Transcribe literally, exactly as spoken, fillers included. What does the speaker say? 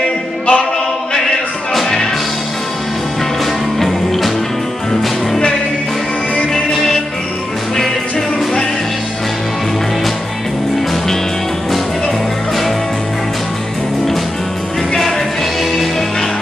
Our romance started. Baby, they're moving way too fast. You know, girl, you gotta give me.